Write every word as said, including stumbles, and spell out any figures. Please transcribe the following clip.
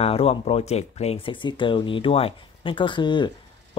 มาร่วมโปรเจกต์เพลง Sexy Girl นี้ด้วย นั่นก็คือ